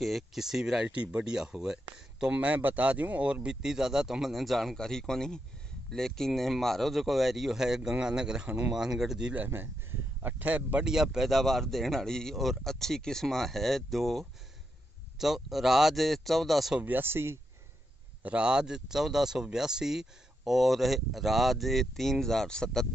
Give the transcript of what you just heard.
कि किसी वैरायटी बढ़िया हुए। तो मैं बता दूं, और भी इतनी ज़्यादा तो मैंने जानकारी को नहीं, लेकिन मारो जो एरियो है गंगानगर हनुमानगढ़ जिले में, अठे बढ़िया पैदावार देने वाली और अच्छी किस्म है दो, राज 1482, राज 1482 और राज 3077।